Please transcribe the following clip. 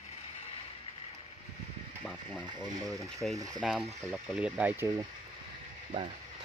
បាទពុកម៉ែបងប្អូនមើលទាំងឆ្វេងទាំងស្ដាំក្លុកកលៀតដៃជើងបាទ។